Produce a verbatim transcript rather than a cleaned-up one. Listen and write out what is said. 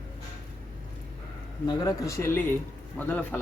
ನಗರ ಕೃಷಿಯಲ್ಲಿ ಮೊದಲ ಫಲ.